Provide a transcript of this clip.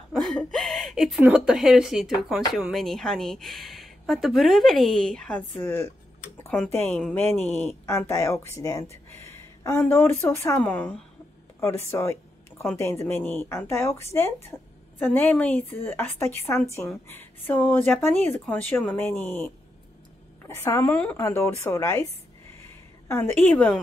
It's not healthy to consume many honey, but the blueberry has contain many antioxidant, and also salmon also contains many antioxidant. The name is astaxanthin. So Japanese consume many salmon and also rice, and even